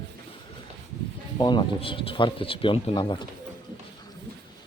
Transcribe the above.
Ponad już czwarty czy piąty nawet.